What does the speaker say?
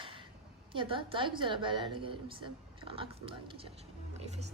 Ya da daha güzel haberlerle gelirim size. Şu an aklımdan geçen şey. Manifest.